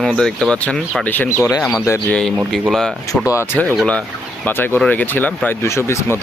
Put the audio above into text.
মধ্যে দেখতে পাচ্ছেন পার্টিশন করে আমাদের যে মুরগিগুলা ছোট আছে ওগুলা বাছাই করে রেখেছিলাম প্রায় 200 পিস মতো।